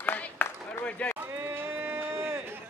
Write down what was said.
Right away, Jake.